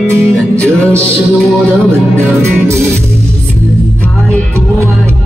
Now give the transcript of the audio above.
但这是我的本能，不会四海不爱。